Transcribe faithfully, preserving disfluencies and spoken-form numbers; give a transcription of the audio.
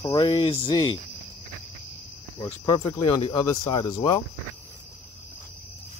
Crazy. Works perfectly on the other side as well.